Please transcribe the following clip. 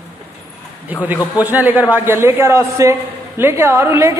देखो देखो पोछना लेकर भाग गया, लेके आ रहा उससे, लेके और लेके।